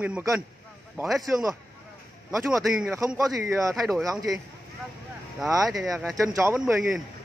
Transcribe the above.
Nghìn một cân. Bỏ hết xương rồi. Nói chung là tình hình là không có gì thay đổi phải không chị? Đấy thì chân chó vẫn 10.000.